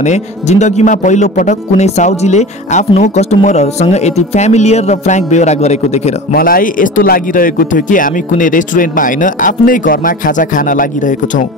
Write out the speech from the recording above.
भने जिन्दगीमा पहिलो पटक कुनै साउजीले आफ्नो कस्टमरहरूसँग यति फ्यामिलियर र फ्र्याङ्क बेहोरा गरेको देखेर मलाई यस्तो लागिरहेको थियो कि हामी कुनै रेस्टुरेन्टमा होइन, आफ्नै घरमा खाजा खान लागिरहेको छौँ।